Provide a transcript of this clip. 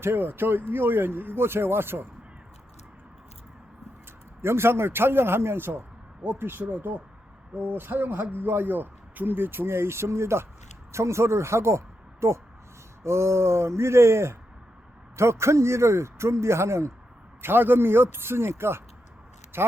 되어 저 이호연이 이곳에 와서 영상을 촬영하면서 오피스로도 또 사용하기 위하여 준비 중에 있습니다. 청소를 하고 또 미래에 더 큰 일을 준비하는 자금이 없으니까.